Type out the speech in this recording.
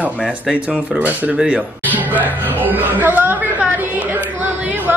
Out, man. Stay tuned for the rest of the video. Hello everybody, it's Lily.